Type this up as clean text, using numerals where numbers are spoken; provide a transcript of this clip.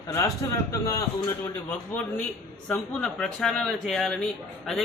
రాష్ట్ర వ్యాప్తంగా ఉన్నటువంటి వక్ఫ్ బోర్డుని సంపూర్ణ ప్రక్షాళన చేయాలని, అదే.